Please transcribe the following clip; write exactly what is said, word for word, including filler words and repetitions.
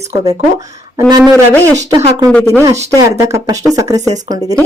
ಸೇರಿಸ್ಕೋಬೇಕು. ನಾನು ರವೆ ಎಷ್ಟು ಹಾಕೊಂಡಿದ್ದೀನಿ ಅಷ್ಟೇ ಅರ್ಧ ಕಪ್ ಅಷ್ಟು ಸಕ್ಕರೆ ಸೇರಿಸ್ಕೊಂಡಿದ್ದೀನಿ.